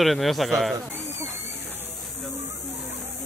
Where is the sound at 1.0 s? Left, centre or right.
Right.